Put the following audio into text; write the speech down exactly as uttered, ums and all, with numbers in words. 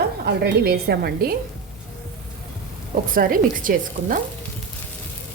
Already వేసామండి. ఒకసారి mix చేసుకుందాం.